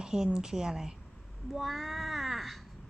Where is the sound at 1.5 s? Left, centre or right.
Centre.